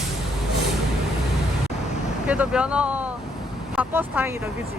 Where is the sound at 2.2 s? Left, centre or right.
Centre.